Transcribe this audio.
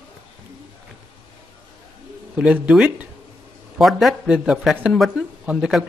So let's do it. For that, press the fraction button on the calculator.